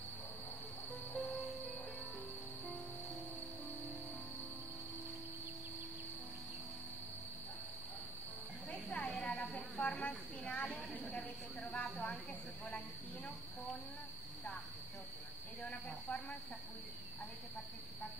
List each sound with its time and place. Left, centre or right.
8.7 s a sound: left
9.9 s snake: centre
15.6 s hiss: left